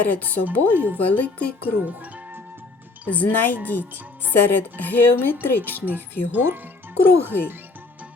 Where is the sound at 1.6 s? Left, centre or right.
Right.